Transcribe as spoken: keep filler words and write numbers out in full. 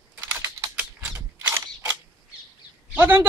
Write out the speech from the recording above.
Matan.